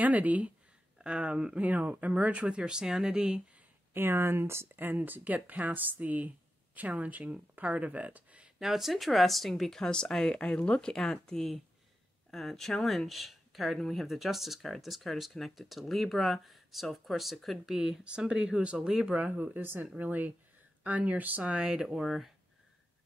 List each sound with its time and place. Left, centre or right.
0.0 s speech: right
3.9 s speech: right
8.5 s speech: centre
19.3 s speech: right
21.6 s speech: centre